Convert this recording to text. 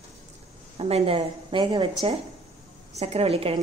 நம்ம இந்த வேக வச்ச சக்கரவள்ளி கிழங்கு.